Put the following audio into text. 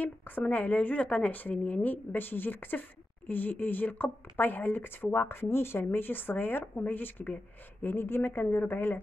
قسمناه على جوج عطانا 20، يعني باش يجي الكتف يجي القب طايح على الكتف واقف نيشان، ما يجيش صغير وما يجيش كبير. يعني ديما كنديرو بعين.